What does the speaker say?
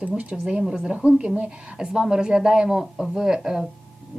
Тому що взаєморозрахунки ми з вами розглядаємо в